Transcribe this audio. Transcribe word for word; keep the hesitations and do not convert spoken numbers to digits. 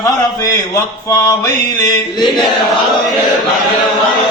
হরফে ওয়াকফ হইলে। লিনের হরফের।